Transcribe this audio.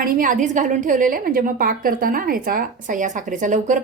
आणि मी आधीच घालून ठेवलेलं आहे, म्हणजे मग पाक करताना ह्याचा या साखरेचा लवकर.